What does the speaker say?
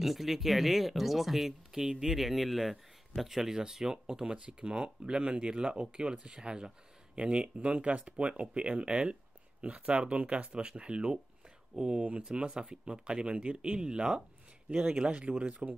نكليكي عليه، هو كيدير يعني l'actualisation automatiquement بلا ما ندير لا OK ولا حتى شي حاجة. يعني Downcast.opml، نختار Downcast باش نحلو، ومن ثم صافي ما بقى لي ما ندير الا les réglages اللي وريتكم.